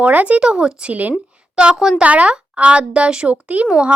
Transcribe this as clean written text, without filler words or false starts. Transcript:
পরাজিত হচ্ছিলেন, তখন তারা আদ্যাশক্তি।